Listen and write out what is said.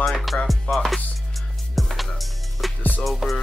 Minecraft box. Then we're gonna flip this over.